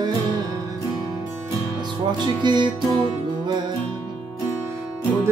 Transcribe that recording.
Mais forte que tudo é.